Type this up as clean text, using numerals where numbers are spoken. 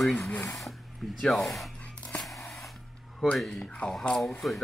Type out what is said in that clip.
里面比较会好好对待。